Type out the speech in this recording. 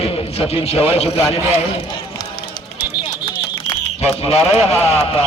सचिन शेवाळे सुद्धा आलेले आहे. फसला रे हा आता.